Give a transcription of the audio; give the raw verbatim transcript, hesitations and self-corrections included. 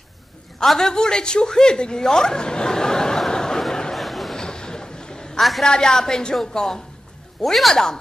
Avez-vous les ciuchy de New York? A hrabia Pędziółko. Oui, madame.